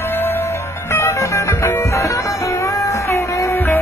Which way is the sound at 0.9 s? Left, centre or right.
Left.